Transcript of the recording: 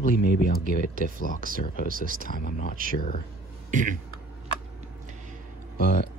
Maybe I'll give it Difflock servos this time, I'm not sure. But